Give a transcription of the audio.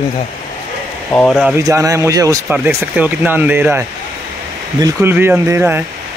था। और अभी जाना है मुझे उस पर, देख सकते हो कितना अंधेरा है, बिल्कुल भी अंधेरा है।